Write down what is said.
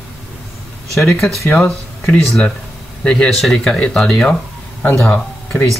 شركة فيات كريزلر اللي هي شركة إيطالية، عندها.